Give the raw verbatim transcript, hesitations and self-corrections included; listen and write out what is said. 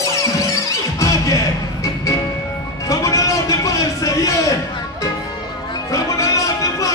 Again. From when I love the vibe, say yeah. From when I love the vibe.